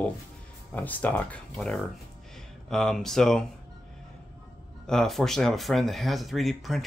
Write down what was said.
Out of stock, whatever. Fortunately, I have a friend that has a 3D printer.